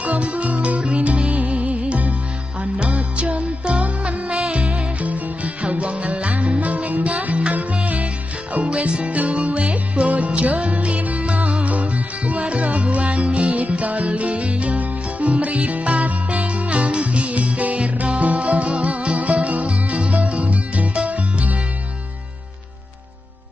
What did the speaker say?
Mburine ana conto meneh, wong lanang nyatane wis duwe bojo lima, weruh wanita liya mripate nganti kera.